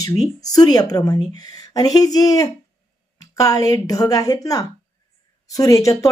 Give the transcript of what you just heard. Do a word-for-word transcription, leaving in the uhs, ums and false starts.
सूर्याप्रमाणे. आणि हे जे काळे ढग आहेत ना सूर्याच्या.